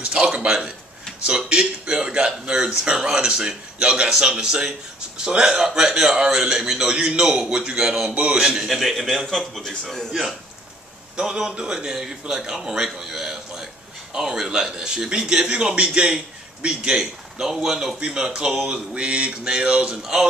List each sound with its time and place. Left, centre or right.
0.0 s a man's voice: centre
8.1 s speech: right
8.6 s a man's voice: centre
11.1 s a man's voice: centre